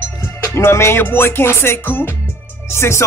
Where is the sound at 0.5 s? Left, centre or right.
Left.